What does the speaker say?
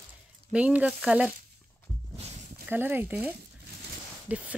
మెయిన్గా కలర్ అయితే డిఫరెంట్.